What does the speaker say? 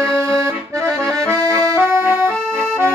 (no speech)